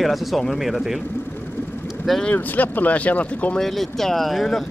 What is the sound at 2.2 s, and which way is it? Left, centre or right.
Speech, left.